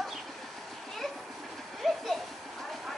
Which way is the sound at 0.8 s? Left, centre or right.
Centre.